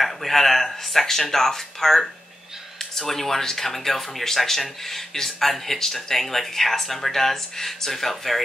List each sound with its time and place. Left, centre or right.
0.0 s speech: centre